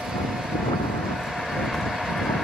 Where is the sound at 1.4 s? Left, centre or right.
Centre.